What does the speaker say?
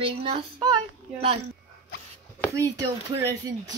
Baby Mouse. Bye. Bye. Please don't put us in.